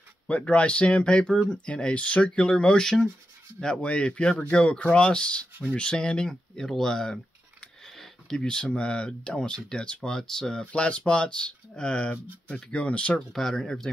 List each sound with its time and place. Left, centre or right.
0.3 s speech: left
3.8 s speech: left; by 7.2 s centre
7.6 s a sound: centre
8.5 s speech: left
10.6 s speech: left
13.3 s speech: centre